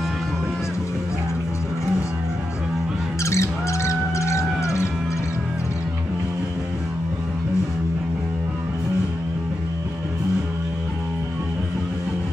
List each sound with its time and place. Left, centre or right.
3.3 s music: left